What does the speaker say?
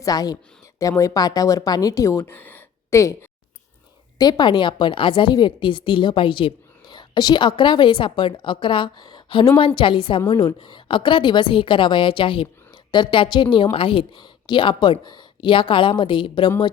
आहे. त्यामुळे पाटावर पाणी ठेवून ते ते पाणी आपण आजारी व्यक्तीस दिलं पाहिजे. अशी 11 वेळेस आपण 11 हनुमान चालिसा म्हणून 11 दिवस हे करावयाचे आहे. तर त्याचे नियम आहेत की आपण या काळामध्ये.